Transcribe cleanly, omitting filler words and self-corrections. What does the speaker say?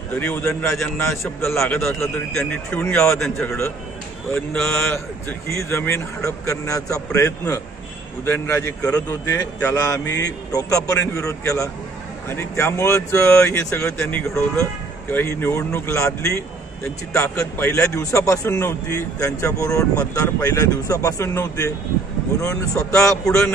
जरी उदयनराजांना शब्द लागत असला तरी त्यांनी ठेवून घ्यावा त्यांच्याकडं, पण ही जमीन हडप करण्याचा प्रयत्न उदयनराजे करत होते, त्याला आम्ही टोकापर्यंत विरोध केला आणि त्यामुळंच हे सगळं त्यांनी घडवलं किंवा ही निवडणूक लादली. त्यांची ताकद पहिल्या दिवसापासून नव्हती, त्यांच्याबरोबर मतदार पहिल्या दिवसापासून नव्हते, म्हणून स्वतः पुढं.